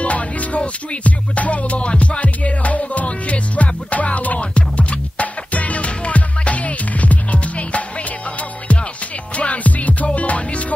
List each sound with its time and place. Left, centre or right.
0.0 s music: left
9.3 s music: left